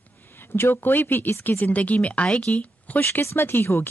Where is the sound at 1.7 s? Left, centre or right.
Left.